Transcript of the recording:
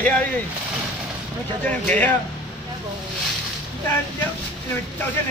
遐你，你徛这徛遐，你因为头先。